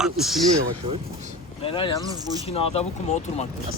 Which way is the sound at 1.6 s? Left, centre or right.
Centre.